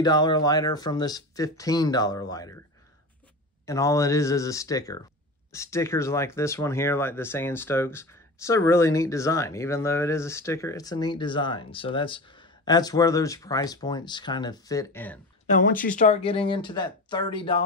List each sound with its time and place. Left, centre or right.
0.0 s speech: centre
3.6 s speech: centre
15.4 s speech: left